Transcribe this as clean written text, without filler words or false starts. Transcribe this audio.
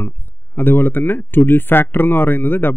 ആണ്. അതുപോലെ തന്നെ ട്വിഡിൽ ഫാക്ടർ എന്ന് പറയുന്നത്.